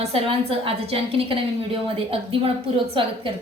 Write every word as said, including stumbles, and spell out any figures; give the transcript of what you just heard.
सर्वांचं आजच्या आणखीन एका नवीन व्हिडिओमध्ये अगदी मनपूर्वक स्वागत करते.